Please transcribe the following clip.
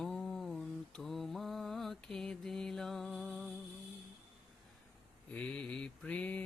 মন তোমাকে দিলাম। এই প্রেম।